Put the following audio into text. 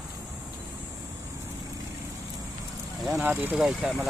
Ayan ha, dito guys.